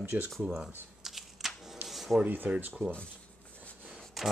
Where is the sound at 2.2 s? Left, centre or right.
Right.